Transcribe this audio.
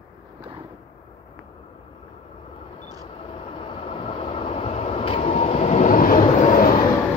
(no speech)